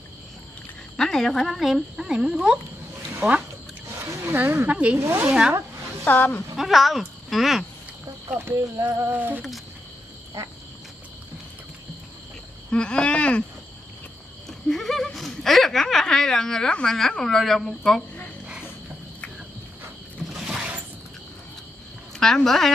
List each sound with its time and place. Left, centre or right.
0.9 s speech: centre
3.9 s a sound: right
4.2 s speech: right
4.9 s speech: right
6.0 s speech: left
6.5 s speech: centre
8.7 s a sound: right
9.1 s speech: right
12.7 s speech: centre
14.7 s speech: centre
20.2 s a sound: centre
22.2 s speech: centre